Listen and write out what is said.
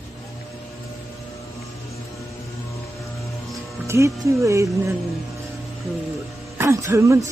게이트에 있는 그 젊은.